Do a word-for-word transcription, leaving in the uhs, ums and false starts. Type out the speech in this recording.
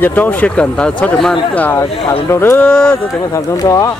Giờ trâu sẽ cần ta sau chúng mình à thả đâu đó, chúng mình thả đâu đó.